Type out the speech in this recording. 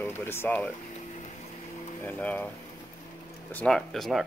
But it's solid, and it's not